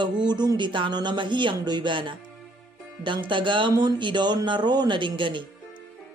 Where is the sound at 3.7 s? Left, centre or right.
Right.